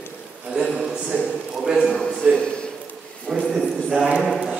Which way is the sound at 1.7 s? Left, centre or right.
Centre.